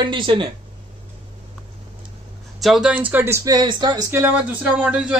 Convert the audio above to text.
Condition है, 14 inch का display है इसका। इसके अलावा दूसरा मॉडल जो